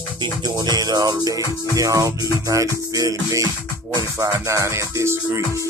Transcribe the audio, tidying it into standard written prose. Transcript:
Been doing it all day, yeah, all through the night, you feeling me? 25-9 and disagree.